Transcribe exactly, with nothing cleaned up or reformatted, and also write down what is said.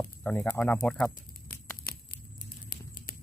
ตอนนี้ก็เอาน้ำหดครับ